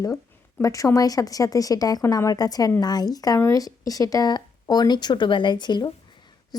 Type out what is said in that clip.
But সময়ের সাথে সাথে সেটা এখন আমার কাছে আর নাই, কারণ সেটা অনেক ছোটোবেলায় ছিল।